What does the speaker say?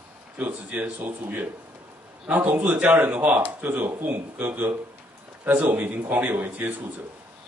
就直接收住院。然后同住的家人的话，就只有父母、哥哥，但是我们已经匡列为接触者。